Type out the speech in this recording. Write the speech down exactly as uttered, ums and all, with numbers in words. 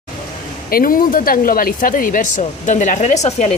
En un mundo tan globalizado y diverso, donde las redes sociales